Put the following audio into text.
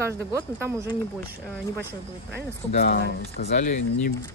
Каждый год, но там уже не больше, небольшой будет, правильно? Сколько Да, сказали? Сказали, не.